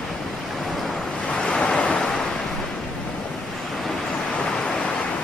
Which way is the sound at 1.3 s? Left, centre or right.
Left.